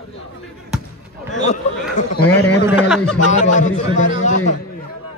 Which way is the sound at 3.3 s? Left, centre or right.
Left.